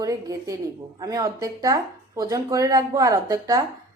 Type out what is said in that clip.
করে গেঁথে নিব। আমি অর্ধেকটা ফ্রোজেন করে রাখবো আর অর্ধেকটা।